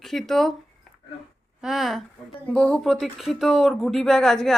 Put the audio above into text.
হ্যাঁ, বহু প্রতীক্ষিত ওর গুডি ব্যাগ আজকে।